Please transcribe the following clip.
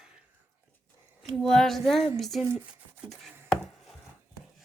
Bu arada bizim. Dur.